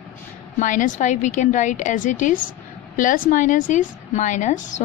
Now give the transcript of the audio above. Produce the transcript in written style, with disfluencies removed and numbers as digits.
Minus 5 we can write as it is, plus minus is minus, so